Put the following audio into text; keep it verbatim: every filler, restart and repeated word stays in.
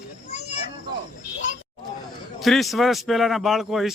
ત્રીસ વર્ષ પહેલાના બાળકો.